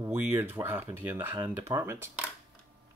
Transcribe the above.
Weird what happened here in the hand department.